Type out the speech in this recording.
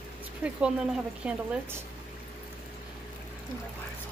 It's pretty cool. And then I have a candlelit.